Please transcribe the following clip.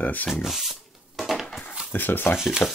Single. This looks like it's a